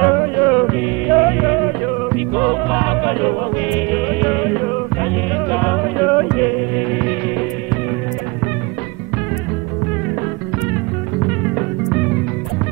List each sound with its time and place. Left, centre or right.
0.0 s music: centre
6.9 s hum: centre
11.5 s music: centre